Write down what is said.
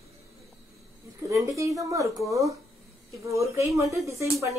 ரெண்டு கை தான் இருக்கும். இப்போ ஒரு கை மட்டும் டிசைன் பண்ணி.